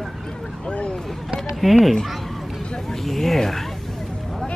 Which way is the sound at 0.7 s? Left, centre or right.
Left.